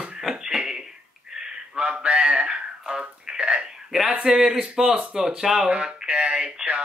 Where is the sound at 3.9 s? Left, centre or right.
Centre.